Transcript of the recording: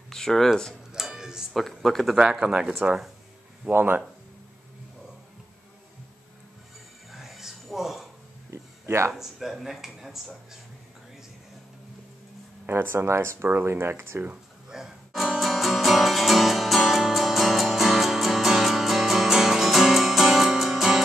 Sure is. That is. Look at the back on that guitar. Walnut. Whoa. Nice. Whoa. Yeah. That neck and headstock is freaking crazy, man. And it's a nice burly neck too. Yeah.